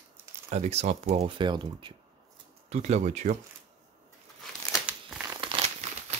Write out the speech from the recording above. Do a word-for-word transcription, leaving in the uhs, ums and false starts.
Avec ça, on va pouvoir refaire donc toute la voiture.